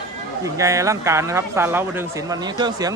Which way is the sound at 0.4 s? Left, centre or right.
Centre.